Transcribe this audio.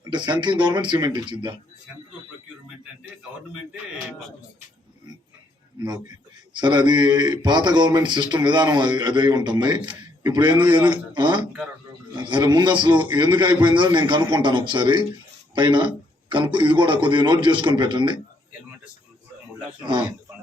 అంటే central government cement ఇచ్చిందా? Central procurement అంటే గవర్నమెంటే పంపిస్తుంది. ఓకే సరే, అది పాత గవర్నమెంట్ సిస్టమ్ విధానం అదే ఉంటుంది. ఇప్పుడు ఎందుకు? ఇంకా 2 రూమ్లు. సరే, ముందు అసలు ఎందుకు అయిపోయిందో నేను కనుక్కుంటాను ఒకసారి పైన కనుక్కో. ఇది కూడా కొద్దిగా నోట్ చేసుకొని పెట్టండి. ఎలిమెంటరీ స్కూల్ కూడా 3 లక్షలు.